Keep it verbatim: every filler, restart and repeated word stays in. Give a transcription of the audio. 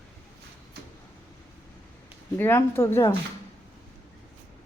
গ্রাম তো গ্রাম।